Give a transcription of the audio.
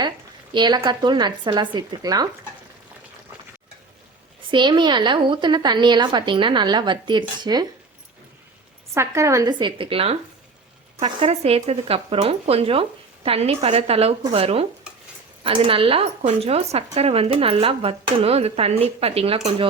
ஏலக்காய் தூள், நட்ஸ் எல்லாம் சேர்த்துக்கலாம். சேமியாவில் ஊற்றின தண்ணியெல்லாம் பார்த்திங்கன்னா நல்லா வத்திருச்சு. சர்க்கரை வந்து சேர்த்துக்கலாம். சர்க்கரை சேர்த்ததுக்கப்புறம் கொஞ்சம் தண்ணி பதத்தளவுக்கு வரும். அது நல்லா கொஞ்சம் சர்க்கரை வந்து நல்லா வற்றணும். அந்த தண்ணி பார்த்திங்களா கொஞ்சம்.